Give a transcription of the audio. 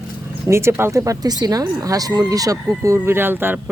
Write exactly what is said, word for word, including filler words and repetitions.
নিচে পালতে পারতেছি না হাঁস মুরগি সব কুকুর বিড়াল, তারপর।